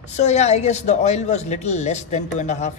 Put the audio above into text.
So yeah, I guess the oil was little less than 2.5